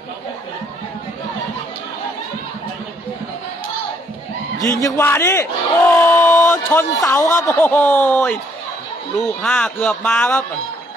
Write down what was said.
ยิงยังหวะนี้โอ้ชนเสาครับโอ้ย ลูกห้าเกือบมาครับ